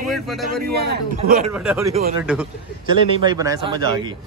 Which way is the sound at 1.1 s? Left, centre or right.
Right.